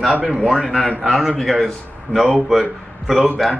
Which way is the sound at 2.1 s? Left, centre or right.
Right.